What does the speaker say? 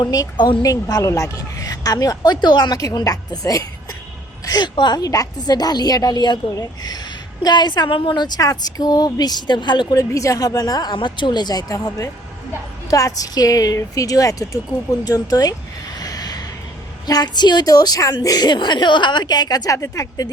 অনেক অনেক ভালো লাগে। আমি ওই তো আমাকে এখন ডাকতেছে, ও আমাকে ডাকতেছে ডালিয়া ডালিয়া করে। গাইস, আমার মনে হচ্ছে আজকেও বৃষ্টিতে ভালো করে ভিজা হবে না, আমার চলে যাইতে হবে। তো আজকের ভিডিও এতটুকু পর্যন্তই রাখছি। ওই তো সামনে, মানে ও আমাকে একা ছাদে থাকতে।